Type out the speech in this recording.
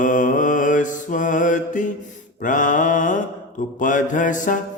તો પધસા.